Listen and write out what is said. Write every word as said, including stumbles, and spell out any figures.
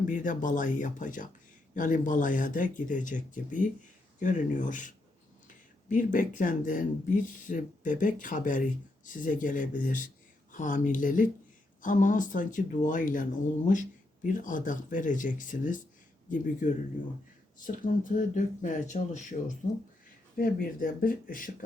Bir de balayı yapacak. Yani balaya da gidecek gibi görünüyor. Bir beklenen bir bebek haberi size gelebilir. Hamilelik ama sanki dua ile olmuş bir adak vereceksiniz gibi görünüyor. Sıkıntı dökmeye çalışıyorsun ve bir de bir ışık.